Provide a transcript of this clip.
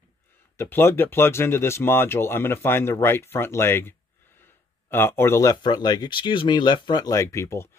The plug that plugs into this module, I'm going to find the right front leg, or the left front leg. Excuse me, left front leg, people.